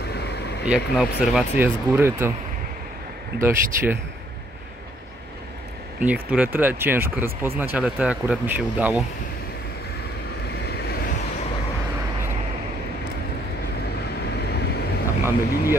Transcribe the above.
Jak na obserwację z góry to dość niektóre ciężko rozpoznać, ale te akurat mi się udało. Tam mamy lilię.